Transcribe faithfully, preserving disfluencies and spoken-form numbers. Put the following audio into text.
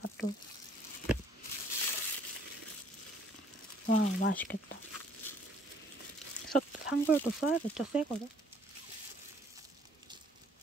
또. 와, 맛있겠다. 산 걸 또 써야겠죠, 새 거를?